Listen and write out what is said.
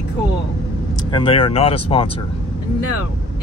Cool. And they are not a sponsor. No.